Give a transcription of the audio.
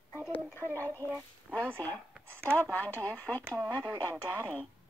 I didn't put it here. Rosie, stop lying to your freaking mother and daddy.